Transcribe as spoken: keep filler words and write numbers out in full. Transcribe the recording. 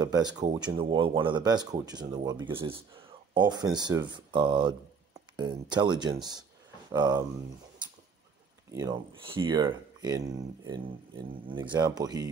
The best coach in the world, one of the best coaches in the world, because his offensive uh, intelligence, um, you know, here in, in, in an example, he.